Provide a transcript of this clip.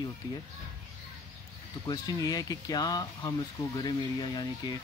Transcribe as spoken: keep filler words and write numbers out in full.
होती है। तो क्वेश्चन ये है कि क्या हम इसको गर्म एरिया यानी कि।